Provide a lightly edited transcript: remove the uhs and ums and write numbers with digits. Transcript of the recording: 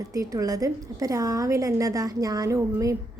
എത്തിയിട്ടുള്ളത്. അപ്പോൾ രാവിലെ എന്നതാ ഞാനും ഉമ്മയും.